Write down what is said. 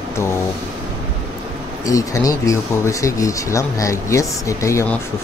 তো এইখানেই গৃহপ্রবেশে গিয়েছিলাম। হ্যাঁ, ইয়েস, এটাই আমার।